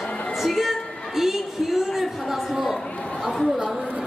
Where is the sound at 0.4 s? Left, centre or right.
Centre.